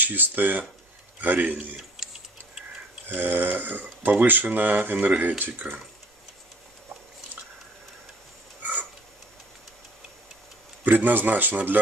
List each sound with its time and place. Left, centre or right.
0.0 s speech: right
2.0 s tick-tock: centre
3.1 s speech: right
10.8 s speech: right